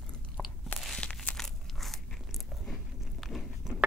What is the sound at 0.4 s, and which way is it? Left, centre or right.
Crunch, centre.